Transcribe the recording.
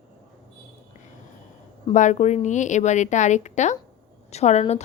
বার করে নিয়ে এবার এটা আরেকটা ছড়ানো।